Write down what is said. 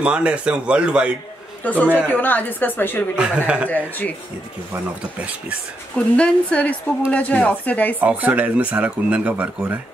Demand है इस time world wide, तो सोचा क्यों ना आज इसका स्पेशल वीडियो बनाया जाए। जी ये देखिए one of the best piece. Kundan sir इसको बोला जाए, ऑक्सीडाइज। ऑक्सीडाइज में सारा कुंदन का वर्क हो रहा है।